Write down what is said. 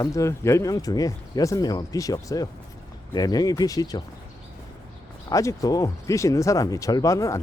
사람들 10명 중에 6명은 빚이 없어요. 4명이 빚이 있죠. 아직도 빚이 있는 사람이 절반은 안.